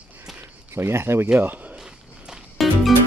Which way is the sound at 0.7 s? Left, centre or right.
Right.